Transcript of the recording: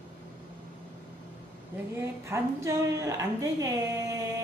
여기에 반절 안 되게.